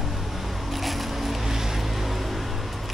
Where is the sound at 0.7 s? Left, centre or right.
Centre.